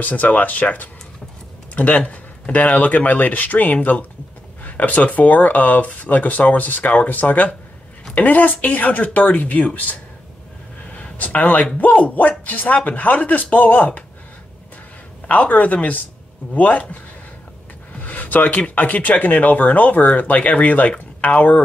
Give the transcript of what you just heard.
Since I last checked. And then I look at my latest stream, the episode 4 of LEGO Star Wars The Skywalker Saga, and it has 830 views. So I'm like, whoa, what just happened? How did this blow up? Algorithm is what? So I keep checking it over and over, like every like hour.